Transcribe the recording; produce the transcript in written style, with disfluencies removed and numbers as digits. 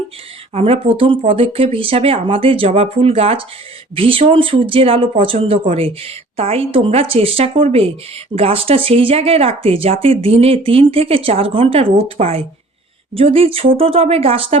আমরা প্রথম পদক্ষেপ হিসাবে আমাদের জবা ফুল গাছ ভীষণ সূর্যের আলো পছন্দ করে, তাই তোমরা চেষ্টা করবে গাছটা সেই জায়গায় রাখতে যাতে দিনে 3 থেকে 4 ঘন্টা রোদ পায়। যদি ছোটো টবে গাছটা